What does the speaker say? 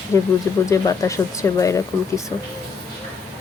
যে বুঝে বুঝে বাতাস হচ্ছে বা এরকম কিছু।